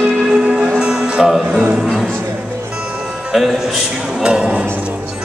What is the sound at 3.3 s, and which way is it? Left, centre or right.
Music, centre.